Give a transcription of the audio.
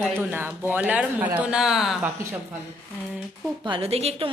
মতো না, বলার মতো না। বাকি সব ভালো। হ্যাঁ, খুব ভালো। দেখি একটু।